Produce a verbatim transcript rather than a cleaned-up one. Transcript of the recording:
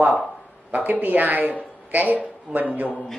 Không? Và cái pê i, cái mình dùng.